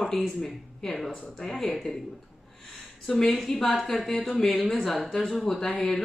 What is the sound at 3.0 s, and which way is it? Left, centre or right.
Speech, centre.